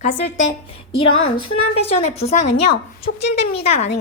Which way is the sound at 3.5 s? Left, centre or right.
Left.